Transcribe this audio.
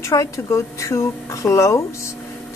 Try to go too close.